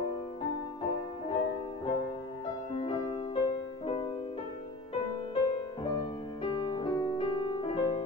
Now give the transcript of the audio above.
(no speech)